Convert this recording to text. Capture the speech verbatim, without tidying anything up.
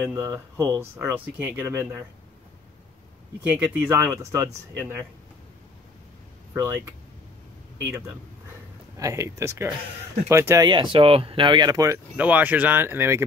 In the holes, or else you can't get them in there. You can't get these on with the studs in there for like eight of them. I hate this car. But uh, yeah, so now we gotta put the washers on, and then we can